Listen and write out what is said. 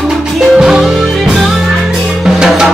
Keep holding on.